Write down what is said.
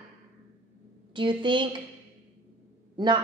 Do you think not